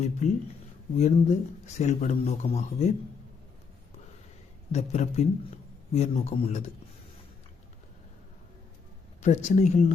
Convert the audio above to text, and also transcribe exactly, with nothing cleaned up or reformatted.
அமைப்பில் உயர்ந்து செயல்படும் நோக்கமாகவே இந்த பிறப்பின் உயர் நோக்கம் உள்ளது. பிரச்சனைகள்.